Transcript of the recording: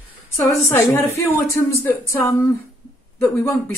So as I say, we had a few items that we won't be